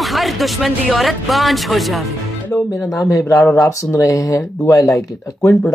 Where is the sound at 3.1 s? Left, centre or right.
Left.